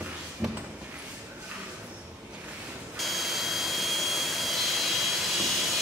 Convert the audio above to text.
(no speech)